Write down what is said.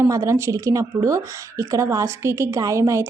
మాత్రం చిలికినప్పుడు ఇక్కడ వాసుకికి గాయం అయితే.